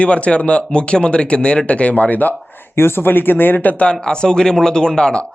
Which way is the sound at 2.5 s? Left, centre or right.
Left.